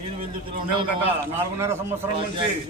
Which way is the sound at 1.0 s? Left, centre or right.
Centre.